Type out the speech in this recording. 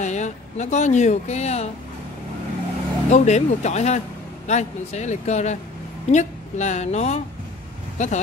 Này nó có nhiều cái ưu điểm vượt trội hơn. Đây mình sẽ liệt kê ra. Thứ nhất là nó có thể.